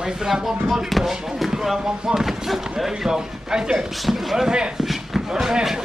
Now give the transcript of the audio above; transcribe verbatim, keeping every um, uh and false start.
Wait for that one punch, bro. Don't throw that one punch. There you go. Right there. Throw them hands. Throw them hands.